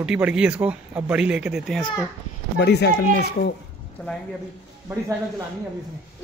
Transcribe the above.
छोटी पड़ गई इसको, अब बड़ी लेके देते हैं इसको। बड़ी साइकिल में इसको चलाएंगे, अभी बड़ी साइकिल चलानी है अभी इसमें।